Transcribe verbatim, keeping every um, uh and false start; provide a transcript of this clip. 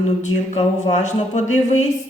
Ну, бджілка, уважно подивись.